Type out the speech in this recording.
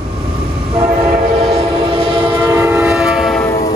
(no speech)